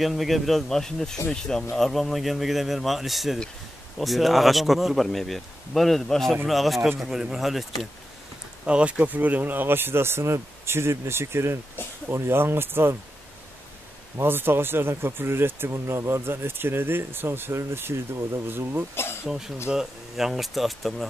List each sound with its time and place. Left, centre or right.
0.0 s speech: centre
8.6 s speech: centre; by 12.9 s right
14.1 s speech: right
19.2 s speech: centre